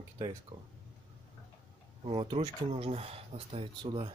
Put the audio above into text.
Китайского. Вот, ручки нужно поставить сюда.